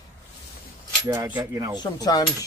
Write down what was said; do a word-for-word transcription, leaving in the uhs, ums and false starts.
Yeah, I get, you know. Sometimes.